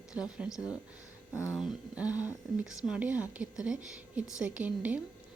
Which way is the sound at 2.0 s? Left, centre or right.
Centre.